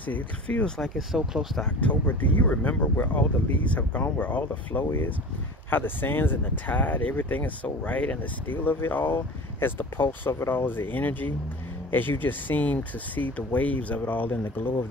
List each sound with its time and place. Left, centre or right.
0.0 s speech: left
0.8 s speech: centre
1.8 s speech: left
3.6 s speech: left
5.7 s speech: left
8.5 s speech: left